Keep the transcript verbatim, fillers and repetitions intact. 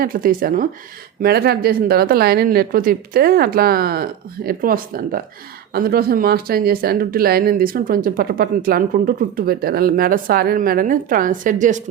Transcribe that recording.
అట్లా తీసాను. మెడ కట్ చేసిన తర్వాత లైనింగ్ ఎక్కువ తిప్పితే అట్లా ఎక్కువ వస్తుందంట. అందుకోసం మాస్టర్ ఏం చేశారంటే ఉట్టి లైనింగ్ తీసుకుని కొంచెం పట్ట పట్ట ఇట్లా అనుకుంటూ కుట్టు పెట్టారు. అలా మెడ సారీ మెడని సెట్ చేసుకున్నాను.